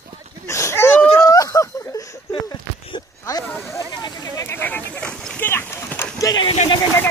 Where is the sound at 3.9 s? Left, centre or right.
Left.